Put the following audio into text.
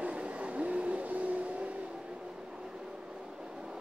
(no speech)